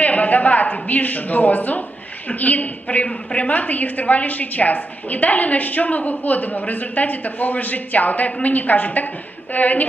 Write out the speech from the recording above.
Треба давати більшу дозу і приймати їх триваліший час. І далі на що ми виходимо в результаті такого життя? От як мені кажуть, так.